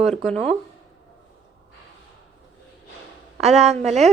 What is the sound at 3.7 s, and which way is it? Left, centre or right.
Speech, right.